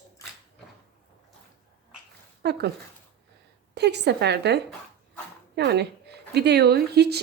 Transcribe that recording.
Bakın. Tek seferde, yani videoyu hiç